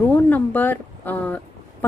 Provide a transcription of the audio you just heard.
Row number.